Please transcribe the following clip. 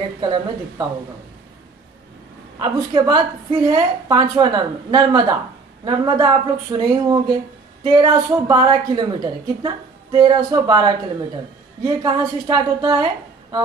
Red colour में दिखता होगा। अब उसके बाद फिर है पांचवा नर्मदा। नर्मदा आप लोग सुने ही होंगे, 1312 किलोमीटर है। कितना? 1312 किलोमीटर। ये कहाँ से स्टार्ट होता है?